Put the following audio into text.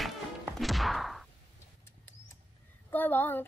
Coi bộ.